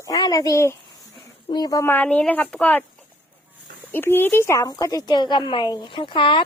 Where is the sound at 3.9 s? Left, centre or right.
Centre.